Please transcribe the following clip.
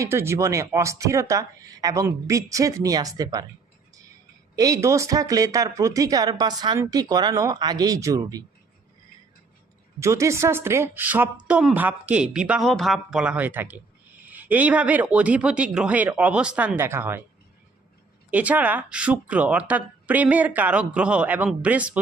জীবনে অস্থিরতা এবং বিচ্ছেদ নিয়ে আসতে পারে। এই দোষ থাকলে তার প্রতিকার বা শান্তি করানো আগেই জরুরি। জ্যোতিষশাস্ত্রে সপ্তম ভাবকে বিবাহ ভাব বলা হয়ে থাকে। এই ভাবের অধিপতি গ্রহের অবস্থান দেখা হয়। এছাড়া শুক্র অর্থাৎ প্রেমের কারক গ্রহ এবং বৃহস্পতি।